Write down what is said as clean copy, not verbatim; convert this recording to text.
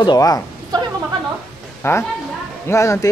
Doang. Tapi mau makan loh. Hah? Enggak, nanti.